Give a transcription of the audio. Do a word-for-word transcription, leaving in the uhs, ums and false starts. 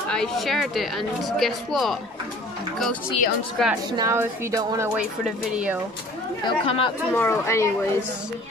I shared it, and guess what? Go see it on Scratch now if you don't want to wait for the video. It'll come out tomorrow anyways.